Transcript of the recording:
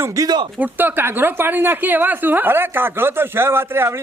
ઊંઘી દો. ઉઠતો કાગરો પાણી નાખી એવા શું? હા. અરે કાગળો તો શેર વાત રે આવડી.